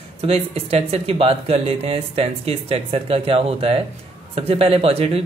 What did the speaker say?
तो guys structure की बात कर लेते हैं, इस टेंस के स्ट्रक्चर का क्या होता है। सबसे पहले पॉजिटिव।